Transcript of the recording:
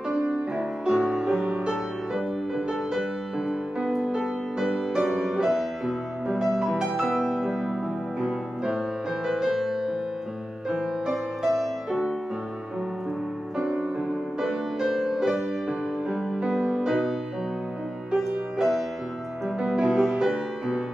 (no speech)